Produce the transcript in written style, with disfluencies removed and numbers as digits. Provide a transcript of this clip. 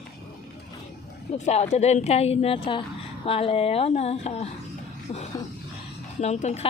ลูกสาวจะเดินไกลนะจ๊ะมาแล้วนะคะ น้องต้นข้าว